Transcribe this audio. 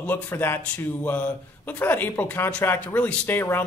Look for that April contract to really stay around.